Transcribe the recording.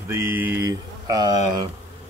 The